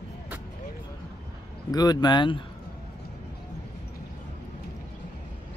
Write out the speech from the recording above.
Good, man.